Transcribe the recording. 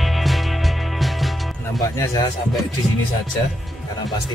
Nampaknya saya sampai di sini saja karena pasti.